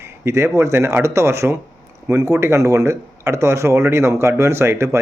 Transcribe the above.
ഇതേപോലെ തന്നെ അടുത്ത വർഷവും മുൻകൂട്ടി കണ്ടുകൊണ്ട് അടുത്ത വർഷം ഓൾറെഡി നമുക്ക് അഡ്വാൻസ് ആയിട്ട്.